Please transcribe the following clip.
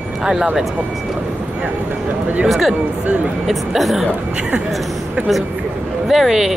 I love it hot. Yeah, but you It was good. No feeling. It was very.